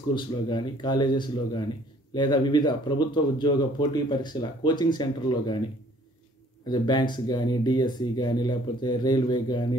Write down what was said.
స్కూల్స్లో కానీ, కాలేజెస్లో కానీ, లేదా వివిధ ప్రభుత్వ ఉద్యోగ పోటీ పరీక్షల కోచింగ్ సెంటర్లో కానీ, అదే బ్యాంక్స్ కానీ, డిఎస్సి కానీ, లేకపోతే రైల్వే కానీ.